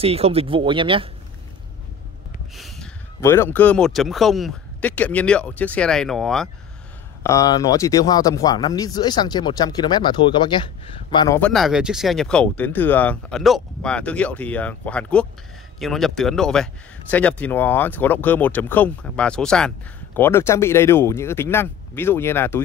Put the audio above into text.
Không dịch vụ anh em nhé. Với động cơ 1.0 tiết kiệm nhiên liệu, chiếc xe này nó chỉ tiêu hao tầm khoảng 5,5 lít xăng trên 100 km mà thôi các bác nhé. Và nó vẫn là cái chiếc xe nhập khẩu đến từ Ấn Độ và thương hiệu thì của Hàn Quốc, nhưng nó nhập từ Ấn Độ về. Xe nhập thì nó có động cơ 1.0 và số sàn, có được trang bị đầy đủ những tính năng, ví dụ như là túi.